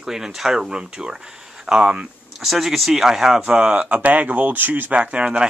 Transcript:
An entire room tour. So as you can see, I have a bag of old shoes back there, and then I